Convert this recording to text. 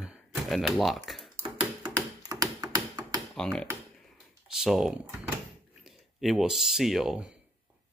And a lock on it. So it will seal.